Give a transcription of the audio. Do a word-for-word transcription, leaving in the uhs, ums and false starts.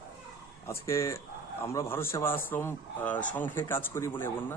আজকে আমরা ভারত সেবা আশ্রম আহ, সংঘে কাজ করি বলে এমন না।